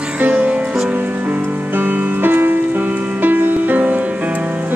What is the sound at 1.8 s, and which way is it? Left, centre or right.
Music, right.